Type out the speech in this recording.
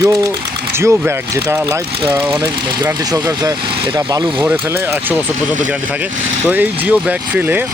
Geo bag, যেটা life অনেক guarantee সহকারে এটা বালু ভরে ফেলে 100 বছর পর্যন্ত গ্যারান্টি থাকে। তো এই জিও ব্যাগ ফেলে।